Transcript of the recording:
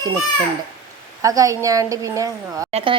നിൽക്കുന്നുണ്ട്. അത് കഴിഞ്ഞാണ്ട് പിന്നെ. അതൊക്കെ.